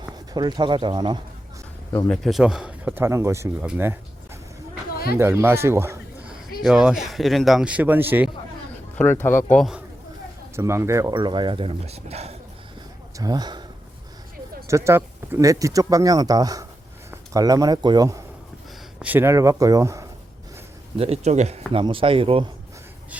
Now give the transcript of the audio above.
표를 타가다가나 요 매표소 표 타는 곳인가 보네. 근데 얼마시고 요 1인당 10원씩 표를 타갖고 전망대에 올라가야 되는 것입니다. 자, 저쪽 내 뒤쪽 방향은 다 관람을 했고요. 시내를 봤고요. 이제 이쪽에 나무 사이로.